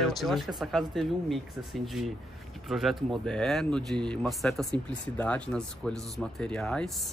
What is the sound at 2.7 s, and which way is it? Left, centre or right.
Speech, centre.